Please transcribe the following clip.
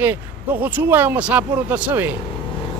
ته خو څه ووایې مسافرو ته څه وایې؟